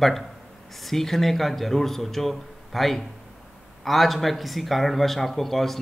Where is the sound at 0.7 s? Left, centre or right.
Centre.